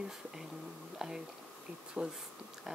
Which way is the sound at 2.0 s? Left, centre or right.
Right.